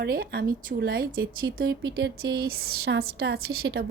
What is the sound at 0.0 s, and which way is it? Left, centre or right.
A woman's voice, right.